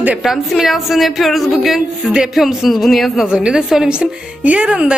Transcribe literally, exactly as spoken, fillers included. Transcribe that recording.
Deprem simülasyonu yapıyoruz bugün. Siz de yapıyor musunuz? Bunu yazın, az önce de söylemiştim. Yarın da